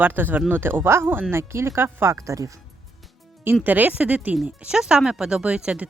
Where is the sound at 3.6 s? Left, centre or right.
Right.